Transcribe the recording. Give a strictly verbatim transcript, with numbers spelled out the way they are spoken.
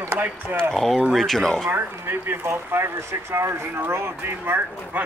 Liked, uh, All original. Dean Martin, maybe about five or six hours in a row of Dean Martin, but.